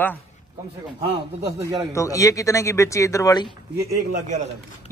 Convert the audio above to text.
कम से कम। हाँ, तो 10-10 11। तो ये कितने की बेची है इधर वाली? ये 1,11,000।